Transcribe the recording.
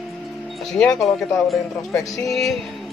Pastinya kalau kita udah introspeksi,